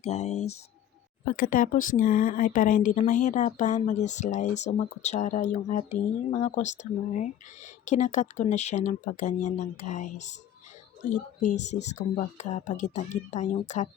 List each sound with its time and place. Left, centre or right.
0.0 s speech: left
11.3 s speech: left